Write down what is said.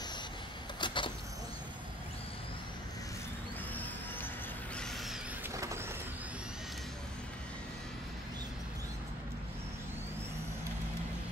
(no speech)